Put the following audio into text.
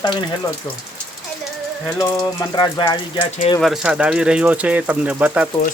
બતાવીને હેલો કહો. હેલો, મનરાજભાઈ આવી ગયા છે. વરસાદ આવી રહ્યો છે, તમને બતાતો.